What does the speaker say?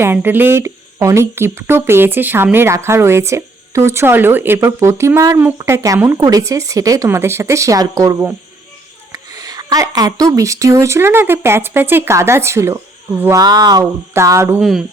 প্যান্ডেলের অনেক গিফটও পেয়েছে, সামনে রাখা রয়েছে। তো চলো এরপর প্রতিমার মুখটা কেমন করেছে সেটাই তোমাদের সাথে শেয়ার করব। আর এত বৃষ্টি হয়েছিল না, তাই প্যাচ প্যাচে কাদা ছিল। ওয়াও, দারুণ!